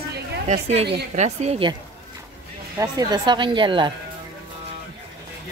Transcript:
Rossiyaga, Rossiyaga. Rossiyada sog'inganlar.